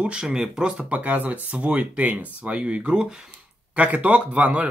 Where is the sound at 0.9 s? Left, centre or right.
Right; by 3.3 s centre.